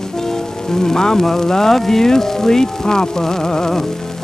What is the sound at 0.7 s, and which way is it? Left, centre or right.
Music, centre.